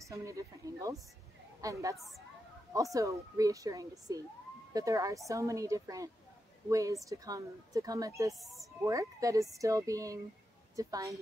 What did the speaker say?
So many different angles, and that's also reassuring to see that there are so many different ways to come at this work that is still being defined.